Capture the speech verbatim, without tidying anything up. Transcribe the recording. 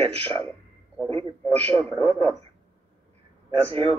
Dešavalo. COVID je prošao vrlo dobro. Ja sam imao